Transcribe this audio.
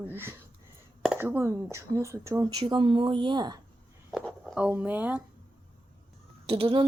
저건 저 녀석 정체가 뭐야? Oh man. 두두둔.